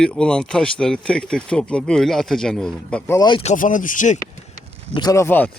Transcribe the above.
Olan taşları tek tek topla böyle atacaksın oğlum. Bak baba, ay kafana düşecek. Bu tarafa at.